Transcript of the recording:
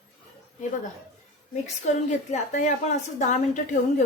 हे बघा, मिक्स करून घेतलं. आता हे आपण असं 10 मिनटं ठेवून घेऊ.